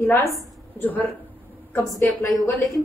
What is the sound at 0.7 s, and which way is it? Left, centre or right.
Speech, left.